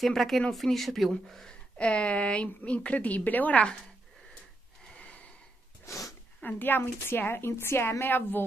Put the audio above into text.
Sembra che non finisce più. È incredibile. Ora andiamo insieme a voi.